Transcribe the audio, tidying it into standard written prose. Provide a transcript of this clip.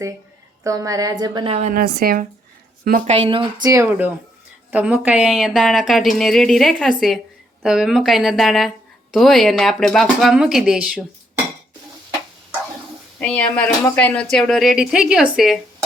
તો અમારે આજે બનાવવાનો છે મકાઈનો ચેવડો. તો મકાઈ અહીંયા દાણા કાઢીને રેડી રાખ્યા છે. તો હવે મકાઈના દાણા ધોઈ અને આપણે બાફવા મૂકી દઈશું. અહીંયા અમારો મકાઈનો ચેવડો રેડી થઈ ગયો છે.